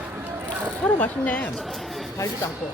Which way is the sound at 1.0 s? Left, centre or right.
Left.